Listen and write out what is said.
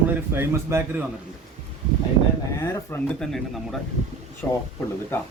നമ്മളൊരു famous bakery വന്നിട്ടുണ്ട്. അതിന്റെ നേരെ ഫ്രണ്ടിൽ തന്നെയാണ് നമ്മുടെ ഷോപ്പ് ഉള്ളത് കേട്ടോ.